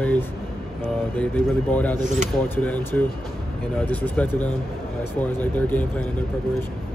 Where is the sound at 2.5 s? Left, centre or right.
Centre.